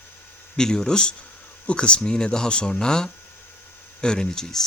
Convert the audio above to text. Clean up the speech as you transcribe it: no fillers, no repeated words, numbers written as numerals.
Biliyoruz. Bu kısmı yine daha sonra öğreneceğiz.